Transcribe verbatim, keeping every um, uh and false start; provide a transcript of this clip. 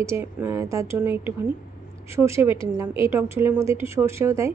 যে তার জন্য একটুখানি সর্ষে বেটে নিলাম। এই টক ঝোলের মধ্যে একটু সর্ষেও দেয়।